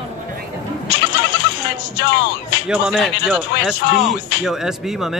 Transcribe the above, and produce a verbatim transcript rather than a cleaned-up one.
It's Jones. Yo, my man. Yo, S B. Yo, S B, my man.